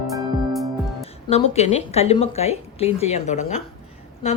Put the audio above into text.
നമുക്കിനി കല്ലുമ്മക്കായ് ക്ലീൻ ചെയ്യാൻ തുടങ്ങാം.